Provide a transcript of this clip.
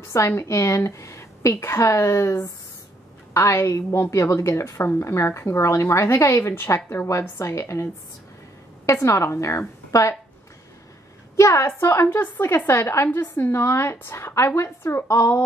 I'm in because I won't be able to get it from American Girl anymore. I think I even checked their website and it's not on there. But yeah, so I'm just, like I said, I'm just not, I went through all